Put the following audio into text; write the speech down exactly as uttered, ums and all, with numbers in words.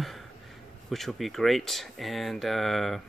which will be great. And uh,